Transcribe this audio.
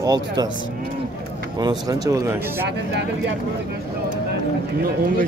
Oltitasi. Manasi qancha bo'ldi? Buni 15.